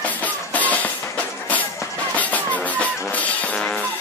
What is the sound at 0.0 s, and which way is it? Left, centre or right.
Music, left.